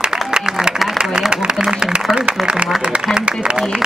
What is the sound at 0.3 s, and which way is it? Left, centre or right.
Applause, right.